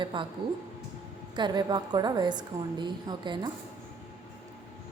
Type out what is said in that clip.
కరివేపాకు కూడా వేసుకోండి, ఓకేనా.